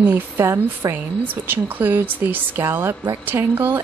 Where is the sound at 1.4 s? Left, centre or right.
Right.